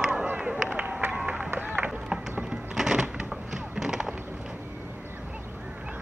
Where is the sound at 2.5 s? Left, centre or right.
Centre.